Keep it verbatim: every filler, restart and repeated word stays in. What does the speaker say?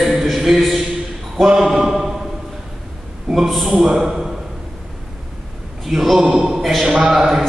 Muitas vezes que quando uma pessoa que errou é chamada a atenção,